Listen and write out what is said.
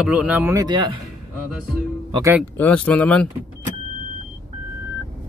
36 menit ya. Oke, teman-teman.